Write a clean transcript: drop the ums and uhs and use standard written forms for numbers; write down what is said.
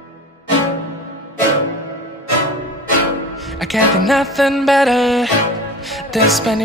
I can't think nothing better than spending.